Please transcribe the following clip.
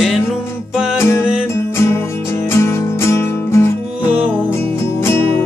En un par de noches. Oh.